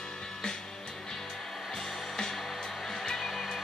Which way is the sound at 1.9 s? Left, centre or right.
Centre.